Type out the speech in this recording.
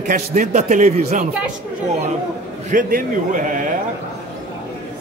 Cast dentro da televisão. Cast com GDMU. GDMU, é.